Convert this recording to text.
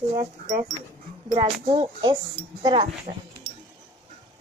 Versus Dragon Strata.